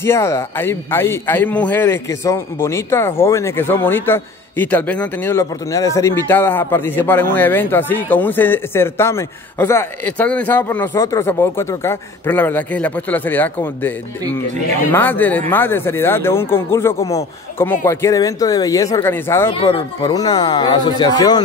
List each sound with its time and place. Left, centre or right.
0.0 s a man's voice: centre
19.5 s a man's voice: left